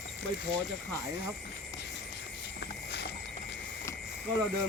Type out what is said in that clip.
ไม่พอจะขายนะครับ ก็เราเดิน